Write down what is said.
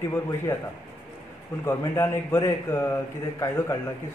भर पयशे येता. पूण गोवोरमेंटान एक बरें एक कितें कायदो काडला की.